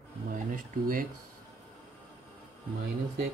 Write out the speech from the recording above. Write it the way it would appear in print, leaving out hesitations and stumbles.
Minus 2x minus x.